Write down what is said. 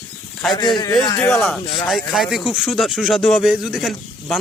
খাইতে খাইতে খুব সুস্বাদু হবে যদি খালি।